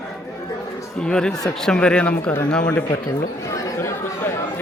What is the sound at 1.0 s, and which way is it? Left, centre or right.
Speech, centre.